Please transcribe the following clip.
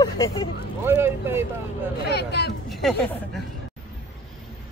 Oy, oy, iba, iba, iba.